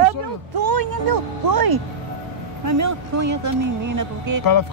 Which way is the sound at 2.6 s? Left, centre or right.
Right.